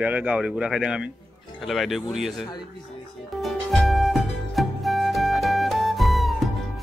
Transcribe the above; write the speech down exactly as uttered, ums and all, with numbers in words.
গাহৰি পুৰা খাই দিওঁ আমি। খালে বাইদেউ পুৰি আছে।